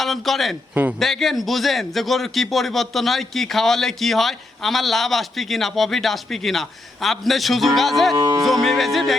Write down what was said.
পালন করেন, দেখেন বুঝেন যে গরুর কি পরিবর্তন হয়, কি খাওয়ালে কি হয়, আমার লাভ আসবে কিনা, প্রফিট আসবে কিনা। আপনার সুযোগ আছে জমি বেশি।